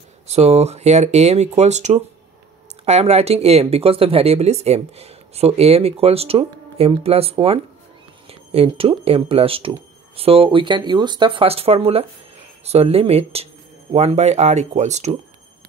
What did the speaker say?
So here am equals to, I am writing am because the variable is m. So am equals to m plus 1 into m plus 2. So we can use the first formula. So limit 1 by r equals to